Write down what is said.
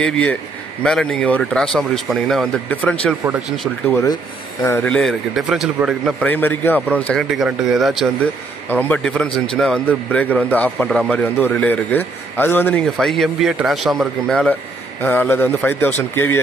kVA மேலே நீங்கள் ஒரு டிரான்ஸ்ஃபார்மர் யூஸ் பண்ணிங்கன்னா வந்து டிஃபரன்ஷியல் ப்ரொடக்ஷன் சொல்லிட்டு ஒரு ரிலே இருக்குது. டிஃபரன்ஷியல் ப்ரொடக்ட்னா பிரைமரிக்கும் அப்புறம் செகண்டரி கரண்ட்டுக்கு ஏதாச்சும் வந்து ரொம்ப டிஃபரன்ஸ் இருந்துச்சுன்னா வந்து பிரேக்கர் வந்து ஆஃப் பண்ணுற மாதிரி வந்து ஒரு ரிலே இருக்குது. அது வந்து நீங்கள் 5 MVA டிரான்ஸ்ஃபார்மருக்கு மேலே அல்லது வந்து 5000 kVA.